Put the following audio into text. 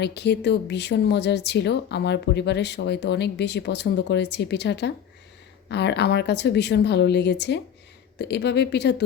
খেতেও ভীষণ মজার ছিল। আমার পরিবারের সবাই তো অনেক বেশি পছন্দ করেছে পিঠাটা, আর আমার কাছেও ভীষণ ভালো লেগেছে। তো এভাবে পিঠা।